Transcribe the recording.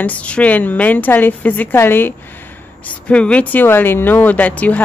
Strain mentally, physically, spiritually, know that you